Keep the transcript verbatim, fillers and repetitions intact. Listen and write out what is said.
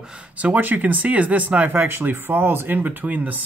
So what you can see is this knife actually falls in between the